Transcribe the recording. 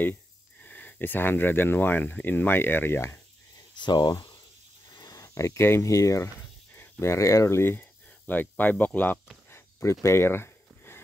It's 101 in my area. So I came here very early, like 5 o'clock, prepare.